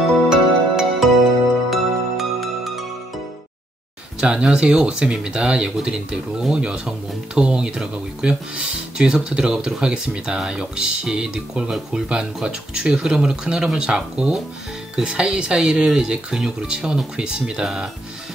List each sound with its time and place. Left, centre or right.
0.3 s music: centre
4.2 s speech: centre